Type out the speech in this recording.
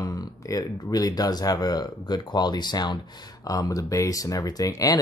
It really does have a good quality sound with the bass and everything. And